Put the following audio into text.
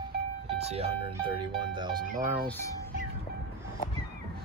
You can see 131,000 miles.